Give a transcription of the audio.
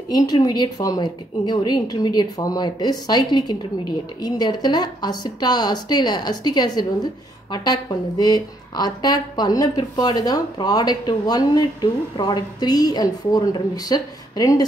Intermediate form ஆயிருக்கு. இங்கே ஒரு இன்டர்மீடியட் ஃபார்ம் ஆயிட்டு சைக்ளிக் இன்டர்மீடியட். இந்த இடத்துல அசிட்டிக் ஆசிட் வந்து அட்டாக் பண்ணுது. அட்டாக் பண்ண பிற்பாடு தான் product 1, 2, product 3 and 4ன்ற mixture ரெண்டு.